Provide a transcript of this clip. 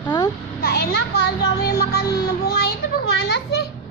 Hah? Tak enak kalau suami makan bunga itu bagaimana sih?